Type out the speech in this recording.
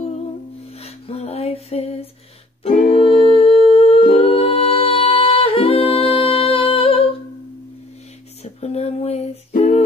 My life is blue. Except when I'm with you.